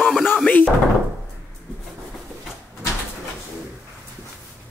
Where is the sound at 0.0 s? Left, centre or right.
Centre.